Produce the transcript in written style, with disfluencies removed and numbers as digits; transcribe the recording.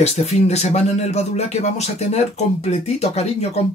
Este fin de semana en el Badulake vamos a tener completito, cariño,